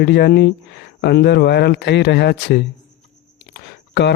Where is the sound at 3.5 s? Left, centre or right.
Left.